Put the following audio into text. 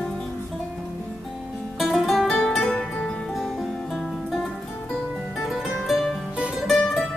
(no speech)